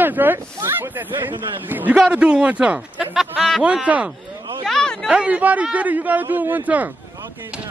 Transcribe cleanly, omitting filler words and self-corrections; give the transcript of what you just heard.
Right? You gotta do it one time. One time. Everybody did it. You gotta do it one time.